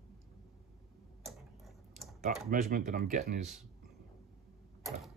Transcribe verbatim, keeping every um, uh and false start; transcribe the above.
That measurement that I'm getting is, well,